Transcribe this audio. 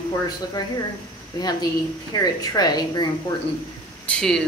Of course, look right here. We have the Parrot tray, very important to